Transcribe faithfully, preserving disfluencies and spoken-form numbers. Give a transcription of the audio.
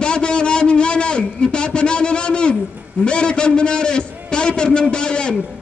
Bago ang aming hanay, ipapanalo namin Neri Colmenares, fighter ng bayan.